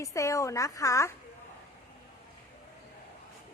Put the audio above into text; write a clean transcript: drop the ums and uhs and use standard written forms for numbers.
เซลนะคะ